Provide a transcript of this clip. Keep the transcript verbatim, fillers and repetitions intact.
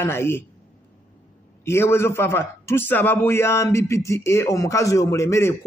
Naye yeeweza ofafa. Tusaba buyambi P T A, omukazi oyo mulemereko.